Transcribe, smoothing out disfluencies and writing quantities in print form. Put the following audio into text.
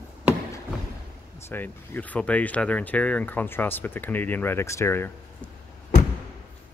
Say beautiful beige leather interior in contrast with the Carnelian red exterior.